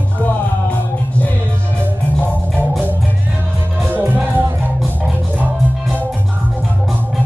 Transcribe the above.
One, cheese. Let's go, man.